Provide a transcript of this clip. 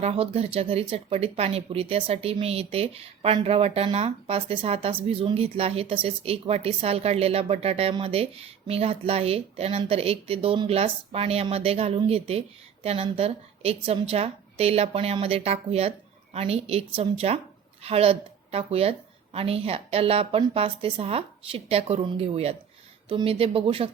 आहोत घरच्या घरी चटपटीत पाणीपुरी. त्यासाठी मी इथे पांढरा वाटाणा 5 ते 6 तास भिजवून घेतला आहे. तसेच एक वाटी साल काढलेला बटाट्यामध्ये मी घातला आहे. त्यानंतर 1 ते 2 ग्लास पाणी यामध्ये घालून घेते. त्यानंतर 1 चमचा तेल आपण यामध्ये टाकूयात आणि 1 चमचा हळद टाकूयात आणि याला आपण 5 ते 6 शिट्ट्या करून घेऊयात. तुम्ही ते बघू शकता.